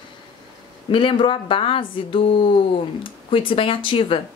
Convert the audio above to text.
Me lembrou a base do Cuide-se Bem Ativa.